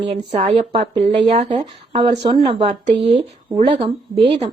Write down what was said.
என் சாயப்பா பிள்ளையாக அவர் சொன்ன வார்த்தையே உலகம் வேதம்.